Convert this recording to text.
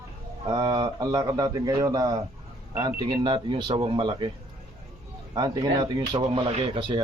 Ang lakad natin ngayon na antingin natin yung sawang malaki. Antingin natin yung sawang malaki kasi.